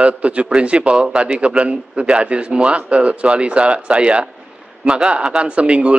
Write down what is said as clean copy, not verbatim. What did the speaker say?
7 prinsipal tadi kebetulan tidak hadir semua kecuali saya, maka akan seminggu.